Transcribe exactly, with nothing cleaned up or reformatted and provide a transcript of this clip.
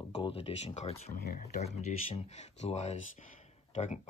Gold edition cards from here. Dark Magician, Blue Eyes, Dark.